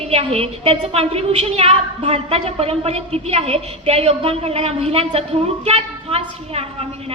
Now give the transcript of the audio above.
आहे, त्यांचं कॉन्ट्रीब्युशन या भारताच्या परंपरेत किती आहे, त्या योगदान करणाऱ्या महिलांचा थोडक्यात फास्ट आढावा मी घेणार.